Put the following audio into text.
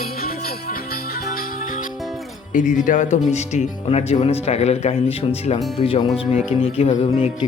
এই দিদিটাও এত মিষ্টি, ওনার জীবনের স্ট্রাগলের কাহিনী শুনছিলাম, দুই যমজ মেয়েকে নিয়ে কীভাবে উনি একটু।